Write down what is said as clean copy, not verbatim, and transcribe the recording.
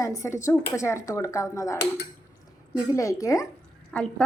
അനുസരിച്ച് ഉപ്പ് ചേർത്ത് കൊടുക്കാവുന്നതാണ്. ഇതിലേക്ക് അല്പം